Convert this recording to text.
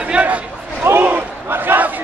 بيمشي. قول ما تخافش.